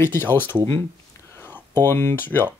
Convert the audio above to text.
Richtig austoben. Und ja,